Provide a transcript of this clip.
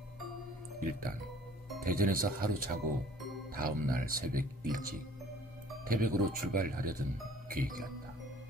일단 대전에서 하루 자고 다음날 새벽 일찍 태백으로 출발하려던 계획이었다.